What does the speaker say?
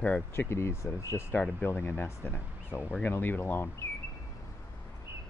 Pair of chickadees that has just started building a nest in it. So we're going to leave it alone.